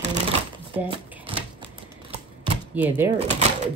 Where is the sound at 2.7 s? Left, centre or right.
Centre.